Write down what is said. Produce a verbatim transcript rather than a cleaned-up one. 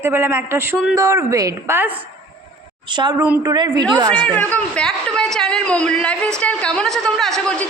দেখতে পেলাম একটা সুন্দর বেড। বাস, সব রুম ট্যুরের ভিডিও আসবে। Welcome back to my channel Momin Lifestyle. কেমন আছো তোমরা? আশা করছি।